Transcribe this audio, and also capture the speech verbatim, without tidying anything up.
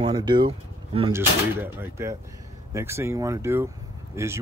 Want to do, I'm gonna just leave that like that. Next thing you wanna do is you